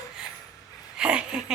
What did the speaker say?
Hey.